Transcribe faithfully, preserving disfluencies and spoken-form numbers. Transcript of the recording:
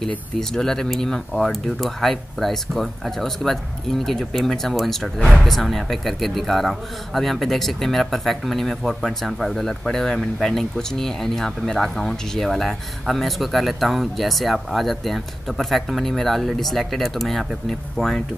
के लिए तीस डॉलर है मिनिमम और due to high price को। अच्छा, उसके बाद इनके जो पेमेंट्स हैं वो इंस्टार्ट होते हैं, मैं आपके सामने यहाँ पे करके दिखा रहा हूँ। अब यहाँ पे देख सकते हैं मेरा परफेक्ट मनी में four point seven five dollar पड़े हुए हैं, मीन पेंडिंग कुछ नहीं है। एंड यहाँ पे मेरा अकाउंट ये वाला है। अब मैं इसको कर लेता हूँ, जैसे आप आ जाते हैं तो परफेक्ट मनी मेरा ऑलरेडी सिलेक्टेड है, तो मैं यहाँ पे अपने पॉइंट।